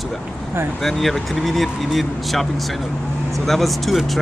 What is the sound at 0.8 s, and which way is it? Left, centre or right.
Speech, centre.